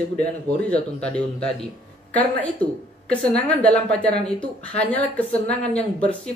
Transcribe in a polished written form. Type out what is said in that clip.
Disebut dengan ghorizatun tadeun tadi. Karena itu, kesenangan dalam pacaran itu hanyalah kesenangan yang bersifat